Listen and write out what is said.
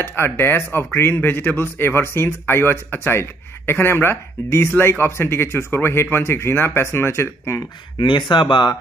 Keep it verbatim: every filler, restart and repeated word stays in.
A dash of green vegetables ever since I was a child. এখানে আমরা dislike অপশানটিকে choose করবো। হেট মানে ঘৃণা, প্যাশন মানে নেশা বা।